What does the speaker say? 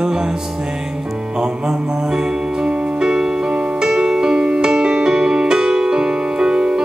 The last thing on my mind.